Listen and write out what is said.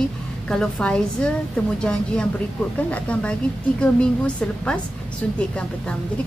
Kalau Pfizer, temu janji yang berikut kan akan bagi 3 minggu selepas suntikan pertama. Jadi